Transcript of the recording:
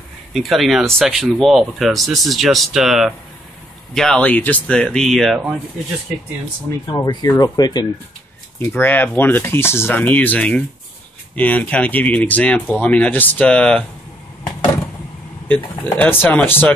and cutting out a section of the wall, because this is just, golly, just it just kicked in. So let me come over here real quick and grab one of the pieces that I'm using and kind of give you an example. I mean, I just, that's how much